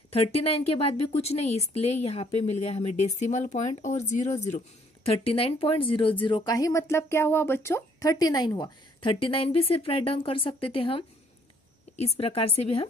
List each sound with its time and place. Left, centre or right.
0.1 s speech: left